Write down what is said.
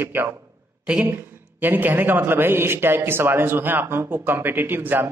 क्या होगा। ठीक है, यानी कहने का मतलब है इस टाइप की सवालें जो हैं आप लोगों को कॉम्पिटिटिव एग्जाम।